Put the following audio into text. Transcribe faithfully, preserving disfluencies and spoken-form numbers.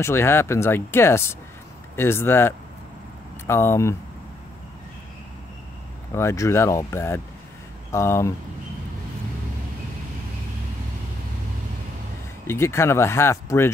Happens, I guess, is that, um, well, I drew that all bad. Um, you get kind of a half bridge.